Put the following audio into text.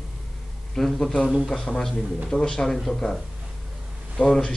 No he encontrado nunca jamás ninguno. Todos saben tocar todos los